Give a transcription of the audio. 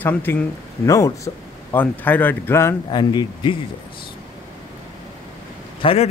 Something notes on thyroid gland and its diseases. Thyroid.